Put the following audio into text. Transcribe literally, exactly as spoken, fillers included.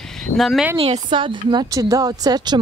Na meni je sad, znači, da odsečem.